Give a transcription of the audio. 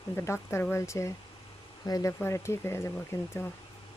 কিন্তু ডাক্তার বলছে হইলে পরে ঠিক হয়ে যাব, কিন্তু।